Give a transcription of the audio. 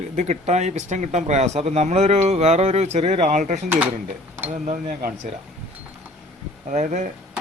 ഇത് കിട്ടാൻ, ഈ പിസ്റ്റൺ കിട്ടാൻ പ്രയാസം. അപ്പം നമ്മളൊരു വേറെ ഒരു ചെറിയൊരു ആൾട്രേഷൻ ചെയ്തിട്ടുണ്ട്. അതെന്താണെന്ന് ഞാൻ കാണിച്ചു തരാം. അതായത്